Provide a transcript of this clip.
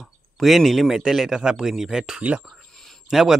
ပှ့ၤန့ၢ်လၢမဲာ်တဲးလဲးတၢ်သးပှ့ၤန့ၢ်ဖဲထွံၣ်လီၤ. နပှၤ